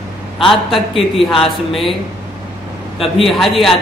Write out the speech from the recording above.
आज तक के इतिहास में कभी हज।